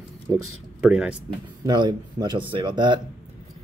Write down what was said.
Looks pretty nice. Not really much else to say about that.